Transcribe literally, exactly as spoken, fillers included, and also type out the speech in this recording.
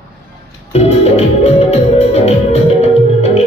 (no speech)